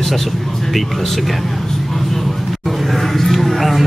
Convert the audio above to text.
That's a B plus again. And